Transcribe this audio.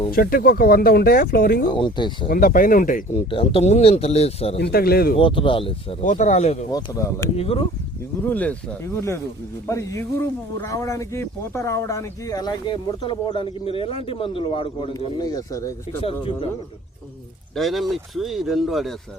చెట్టుకు ఒక 100 ఉంటాయా ఫ్లవరింగ్? ఉంటాయి సార్. 100 పైన ఉంటాయి. ఉంటాయి. అంత ముందు ఇంత లేదు సార్. ఇంతకు లేదు. పూత రాలేదు సార్. పూత రాలేదు. పూత రాలేదు. ఇగురు? ఇగురు లేదు సార్. ఇగురు లేదు. మరి ఇగురు రావడానికి, పూత రావడానికి, అలాగే ముడతలు పోవడానికి మీరు ఎలాంటి మందులు వాడుకోవడం జరిగింది? ఉన్నాయి కదా sir, extra dynamics ఈ రెండు వాడా సార్.